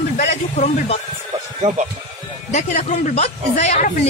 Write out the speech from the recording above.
البلدي وكرنب البط. بس ده بط. ده كده كرنب البط، إزاي اعرف ان